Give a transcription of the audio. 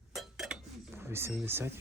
80.